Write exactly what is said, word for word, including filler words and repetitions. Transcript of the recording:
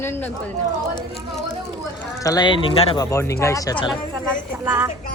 चला ये निघा रे बाबा, निघा इच्छा, चला. चला चला.